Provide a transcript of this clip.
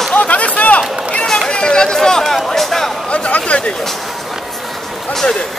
다 됐어요. 일어나면 돼요. 이제 앉아서. 앉아야 돼. 앉아야 돼.